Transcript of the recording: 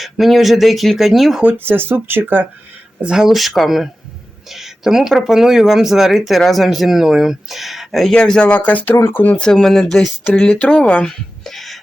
Мені вже декілька днів хочеться супчика з галушками. Тому пропоную вам зварити разом зі мною. Я взяла каструльку, ну це в мене десь 3-літрова.